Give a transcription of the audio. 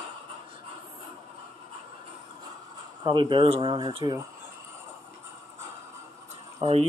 Probably bears around here too. Are you